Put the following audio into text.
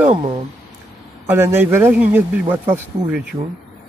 Wiadomo, ale najwyraźniej niezbyt łatwa w współżyciu.